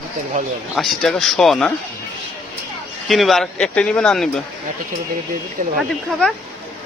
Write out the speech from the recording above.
তাহলে ভালো হবে। 80 টাকা শ না? কি নিবে? আর একটা নিবে না আর নিবে? একটা ছোট করে দিয়ে দিন তাহলে ভালো। আদিব খাবার।